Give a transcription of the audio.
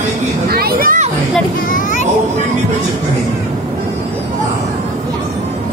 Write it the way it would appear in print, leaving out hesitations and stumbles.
लड़की। और पिंडी पे चिपकाएंगे।